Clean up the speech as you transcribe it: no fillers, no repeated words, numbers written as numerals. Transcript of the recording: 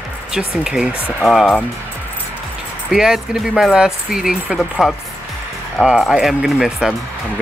Just in case. But yeah, it's gonna be my last feeding for the pups. I am gonna miss them.